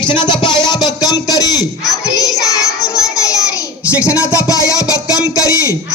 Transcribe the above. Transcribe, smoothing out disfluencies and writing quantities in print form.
शिक्षणाचा पाया भक्कम करी. आपली शाळा पूर्वतयारी. शिक्षणाचा पाया भक्कम करी.